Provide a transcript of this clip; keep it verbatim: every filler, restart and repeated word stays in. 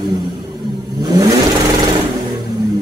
(no speech)